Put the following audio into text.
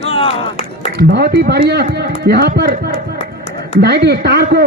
बहुत ही बढ़िया यहाँ पर नाइट स्टार को।